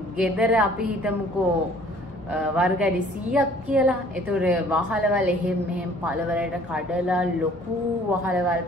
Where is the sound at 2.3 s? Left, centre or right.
Centre.